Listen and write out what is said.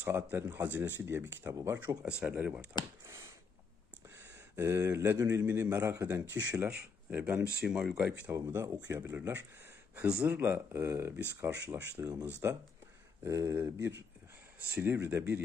Saatlerin Hazinesi diye bir kitabı var. Çok eserleri var tabii. Ledün ilmini merak eden kişiler benim Simayül Gayb kitabımı da okuyabilirler. Hızır'la biz karşılaştığımızda bir Silivri'de bir